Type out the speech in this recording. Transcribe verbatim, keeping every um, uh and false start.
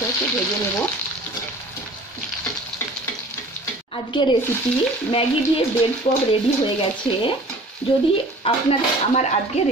একটু ভেজে নেব। আজকের রেসিপি ম্যাগি দিয়ে bread pop ready হয়ে গেছে। যদি আপনাদের আমার আজকের